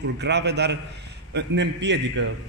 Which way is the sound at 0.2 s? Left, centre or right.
Right.